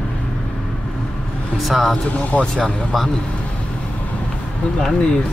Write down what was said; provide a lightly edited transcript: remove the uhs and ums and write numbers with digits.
Xa trước nó có xe này nó bán thì. Nó bán thì.